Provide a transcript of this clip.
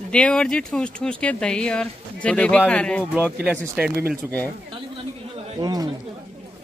देवर जी ठूस ठूस के दही और जलेबी खा रहे हैं। ब्लॉग के लिए असिस्टेंट भी मिल चुके हैं।